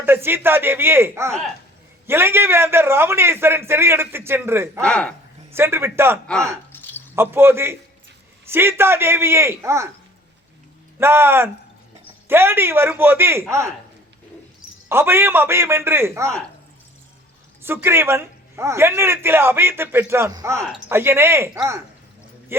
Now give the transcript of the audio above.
சீதா தேவியை இலங்கை வேந்தர் ராவணேஸ்வரன் சிறையெடுத்து சென்று விட்டான். அப்போது சீதா தேவியை நான் தேடி வரும்போது அபயம் அபயம் என்று சுக்ரீவன் என்னிடத்தில் அபயத்தை பெற்றான். ஐயனே,